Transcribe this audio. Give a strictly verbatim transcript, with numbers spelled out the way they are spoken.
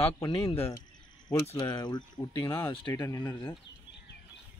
Lock பண்ணி இந்த ஹோல்ஸில் விட்டிங்கன்னா ஸ்ட்ரைட்டாக நின்றுடுது.